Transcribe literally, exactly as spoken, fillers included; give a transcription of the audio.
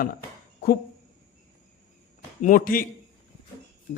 खूप मोठी.